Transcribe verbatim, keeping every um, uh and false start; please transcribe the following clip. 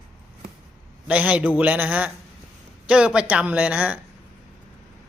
ได้ให้ดูแล้วนะฮะ เจอประจำเลยนะฮะ